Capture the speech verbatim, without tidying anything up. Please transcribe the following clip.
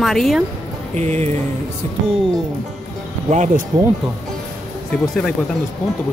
Maria. E se tu guarda os pontos, se você vai guardando os pontos,